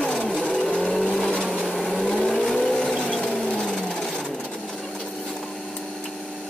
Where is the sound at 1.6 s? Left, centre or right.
Centre.